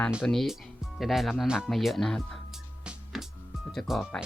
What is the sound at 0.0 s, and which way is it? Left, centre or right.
Music, centre.